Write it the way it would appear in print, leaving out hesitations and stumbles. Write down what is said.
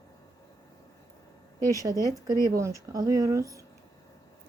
5 adet gri boncuk alıyoruz.